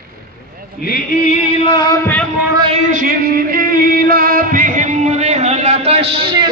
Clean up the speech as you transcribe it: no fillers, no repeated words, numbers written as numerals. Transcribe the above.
لإيلاف قريش إيلافهم رحلة الشتاء.